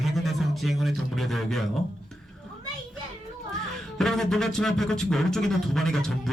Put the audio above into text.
행운의 상징, 행운의 동물이 되고요. 여러분들 놀랐지만 팔코 친구 오른쪽에 있는 두 마리가 전부.